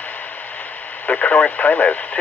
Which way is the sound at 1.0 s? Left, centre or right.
Left.